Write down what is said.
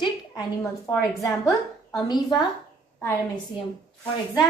Animal. For example, amoeba, paramecium. For example,